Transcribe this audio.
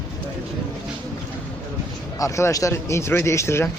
Arkadaşlar, introyu değiştireceğim.